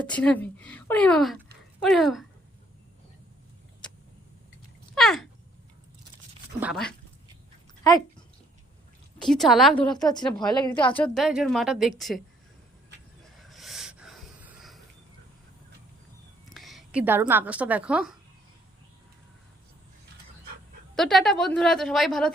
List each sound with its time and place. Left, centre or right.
0.0 s speech: centre
4.9 s a sound: centre
6.6 s speech: centre
9.2 s speech: centre
9.7 s a woman's voice: centre
13.3 s wheeze: centre
16.5 s a woman's voice: centre
20.9 s speech: centre